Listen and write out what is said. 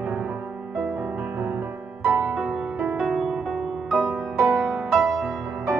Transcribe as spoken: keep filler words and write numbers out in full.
(no speech)